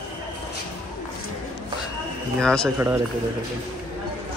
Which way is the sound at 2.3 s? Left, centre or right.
Centre.